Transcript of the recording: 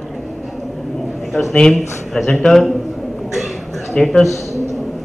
Writer's name, presenter, status.